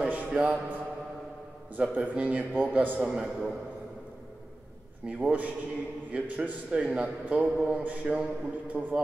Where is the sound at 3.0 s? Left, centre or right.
Centre.